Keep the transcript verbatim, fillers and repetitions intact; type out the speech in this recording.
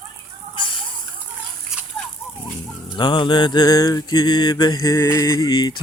Lale devki beheyt.